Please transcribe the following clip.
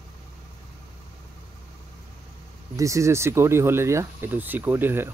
This is a security hall area. Etu security.